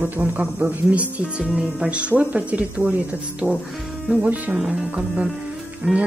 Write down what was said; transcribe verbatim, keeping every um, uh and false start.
Вот он как бы вместительный, большой по территории этот стол. Ну, в общем, как бы мне.